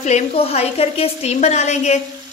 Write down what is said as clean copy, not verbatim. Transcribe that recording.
Flame को high करके steam बना लेंगे।